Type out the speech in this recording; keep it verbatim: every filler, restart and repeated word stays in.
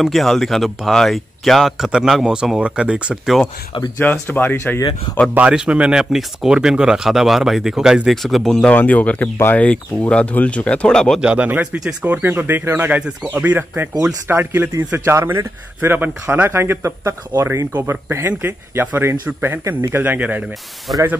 की हाल दिखा दो भाई, क्या खतरनाक मौसम हो रखा है, देख सकते हो। अभी जस्ट बारिश आई है और बारिश में मैंने अपनी स्कॉर्पियन को रखा था बाहर। भाई देखो गाइस, देख सकते हो बूंदाबांदी होकर के बाइक पूरा धुल चुका है, थोड़ा बहुत, ज्यादा नहीं। गाइस पीछे स्कॉर्पियन को देख रहे हो ना गाइस, इसको अभी रखते हैं कोल्ड स्टार्ट के लिए तीन से चार मिनट, फिर अपन खाना खाएंगे तब तक, और रेन कवर पहन के या फिर रेन शूट पहन के निकल जाएंगे राइड में। और गाइस।